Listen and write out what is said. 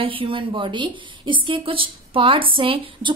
Human body, इसके कुछ parts हैं जो।